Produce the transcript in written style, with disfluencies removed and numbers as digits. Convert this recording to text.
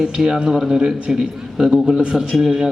എന്ന് പറഞ്ഞൊരു ചെടി, അത് ഗൂഗിളിൽ സെർച്ച് ചെയ്ത് കഴിഞ്ഞാൽ.